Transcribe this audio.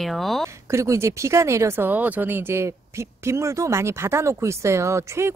그리고 이제 비가 내려서 저는 이제 빗물도 많이 받아놓고 있어요. 최고.